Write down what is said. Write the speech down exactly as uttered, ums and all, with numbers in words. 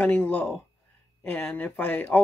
Running low. And if I